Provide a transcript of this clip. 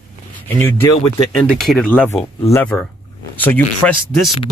And you deal with the indicated lever. So you press this.